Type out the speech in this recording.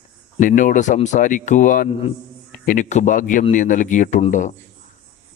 നിന്നോട് സംസാരിക്കുവാൻ എനിക്ക് ഭാഗ്യം നീ നൽകിയിട്ടുണ്ട്.